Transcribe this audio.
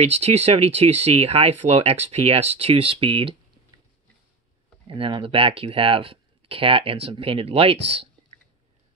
It's 272C High Flow XPS 2-speed. And then on the back you have cat and some painted lights.